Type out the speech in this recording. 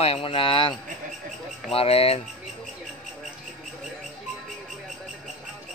Yang menang kemarin.